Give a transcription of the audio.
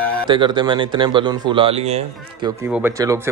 करते करते मैंने इतने बलून फुला लिए हैं क्योंकि वो बच्चे लोग से।